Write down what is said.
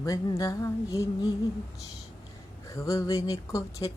Минає ніч, хвилини котять.